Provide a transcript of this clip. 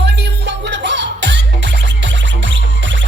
ನಿಮ್ಮ ಗುಣ.